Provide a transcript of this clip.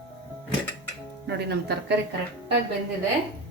ನೋಡಿ, ನಮ್ಮ ತರಕಾರಿ ಕರೆಕ್ಟಾಗಿ ಬೆಂದಿದೆ.